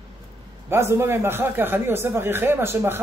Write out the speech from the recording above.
ואז הוא אומר להם אחר כך, אני יוסף אחיכם אשר.